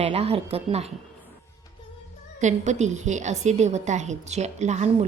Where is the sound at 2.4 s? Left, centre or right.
Right.